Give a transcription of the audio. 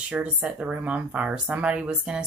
Sure to set the room on fire. Somebody was going to